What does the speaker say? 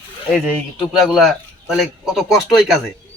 এই যে এই টুকরাগুলা, তাহলে কত কষ্ট এই কাজে।